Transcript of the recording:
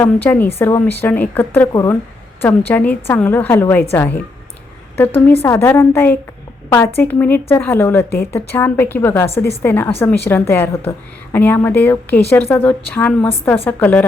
चमच्यानी सर्व मिश्रण एकत्र करून चमच्यानी चांगलं हलवायचं आहे. तर तुम्ही साधारणतः एक 5-1 मिनिट जर हलवलं ते तर छानपैकी बघा असं दिसतंय ना, असं मिश्रण तयार होतं. आणि यामध्ये केशरचा जो छान मस्त असा कलर.